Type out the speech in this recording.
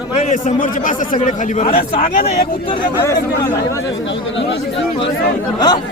समोरचे बसा सगळे खाली बरोबर. अरे सांगा ना, एक उत्तर द्या तुम्हाला. हा?